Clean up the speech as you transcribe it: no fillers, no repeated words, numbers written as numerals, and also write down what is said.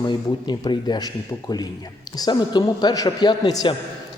Майбутнє прийдешнє покоління. І саме тому перша п'ятниця.